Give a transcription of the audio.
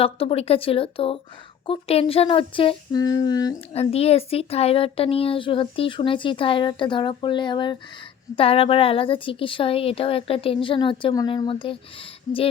রক্ত পরীক্ষা ছিল, তো খুব টেনশান হচ্ছে। দিয়ে এসেছি থাইরয়েডটা নিয়ে। সত্যিই শুনেছি থাইরয়েডটা ধরা পড়লে আবার তার আবার আলাদা চিকিৎসা হয়, এটাও একটা টেনশান হচ্ছে মনের মধ্যে যে।